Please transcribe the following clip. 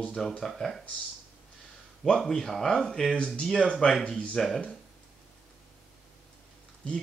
Delta x, what we have is df by dz.